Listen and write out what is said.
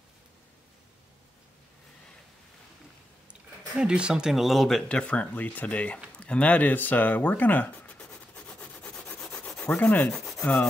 I'm going to do something a little bit differently today, and that is we're gonna